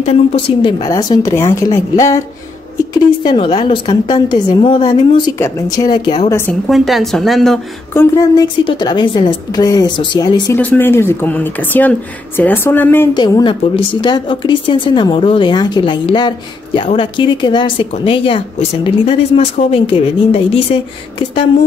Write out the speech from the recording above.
Un posible embarazo entre Ángela Aguilar y Christian Nodal, los cantantes de moda de música ranchera que ahora se encuentran sonando con gran éxito a través de las redes sociales y los medios de comunicación. ¿Será solamente una publicidad o Christian se enamoró de Ángela Aguilar y ahora quiere quedarse con ella? Pues en realidad es más joven que Belinda y dice que está muy